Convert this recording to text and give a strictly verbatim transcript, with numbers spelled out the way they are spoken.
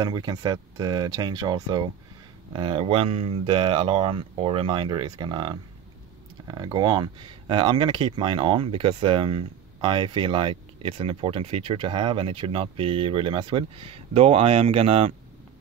Then we can set uh, change also uh, when the alarm or reminder is gonna uh, go on. Uh, I'm gonna keep mine on because um, I feel like it's an important feature to have and it should not be really messed with. Though I am gonna